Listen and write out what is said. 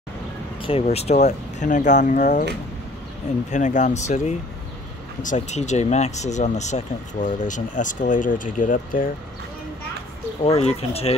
Okay, we're still at Pentagon Road in Pentagon City. Looks like TJ Maxx is on the second floor. There's an escalator to get up there. Or you can take